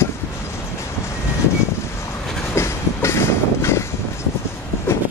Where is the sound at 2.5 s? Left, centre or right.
Left.